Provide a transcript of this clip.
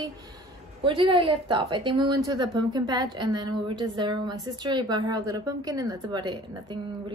Where did I left off? I think we went to the pumpkin patch and then we were just there with my sister. I bought her a little pumpkin and that's about it. Nothing really.